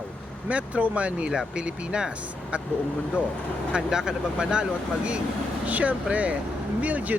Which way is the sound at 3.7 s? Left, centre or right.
Centre.